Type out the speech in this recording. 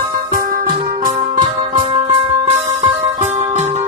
(no speech)